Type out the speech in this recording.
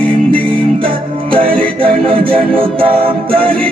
Theme தத்தரி தனு ஜனு தாம் தரி.